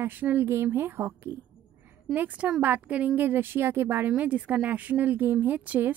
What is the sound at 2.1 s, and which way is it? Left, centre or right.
A woman's voice, right.